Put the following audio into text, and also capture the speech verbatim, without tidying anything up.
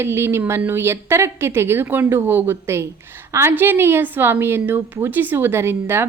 ನಿಮ್ಮನ್ನು ಎತ್ತರಕ್ಕೆ ತೆಗೆದುಕೊಂಡು ಹೋಗುತ್ತೆ. ಆಂಜನೇಯ ಸ್ವಾಮಿಯನ್ನು ಪೂಜಿಸುವುದರಿಂದ.